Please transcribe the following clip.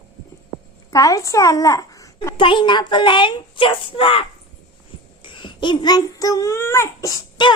ಕಳಶ ಅಲ್ಲ, pineapple and ಚಸ್ಮಾ. ಇದು ನಂಗೆ ತುಂಬ ಇಷ್ಟ.